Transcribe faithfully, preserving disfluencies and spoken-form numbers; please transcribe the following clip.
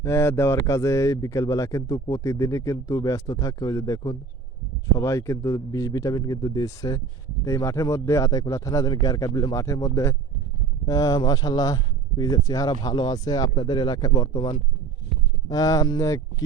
দেওয়ার কাজে বিকেলবেলা কিন্তু প্রতিদিনই কিন্তু ব্যস্ত থাকে। ওই যে দেখুন সবাই কিন্তু বিষ ভিটামিন কিন্তু দিচ্ছে। তো এই মাঠের মধ্যে আতাইকুলা থানাধীন গ্যারকাবিলের মাঠের মধ্যে মাশাল্লাহ বীজের চেহারা ভালো আছে। আপনাদের এলাকায় বর্তমান কি।